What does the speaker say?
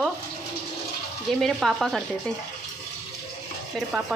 ये मेरे पापा करते थे, मेरे पापा।